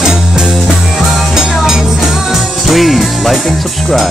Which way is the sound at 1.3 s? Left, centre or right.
Centre.